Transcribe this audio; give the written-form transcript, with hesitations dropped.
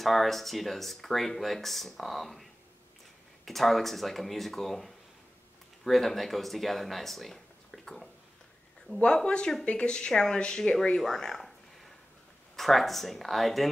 Guitarist. He does great licks. Guitar licks is like a musical rhythm that goes together nicely. It's pretty cool. What was your biggest challenge to get where you are now? Practicing.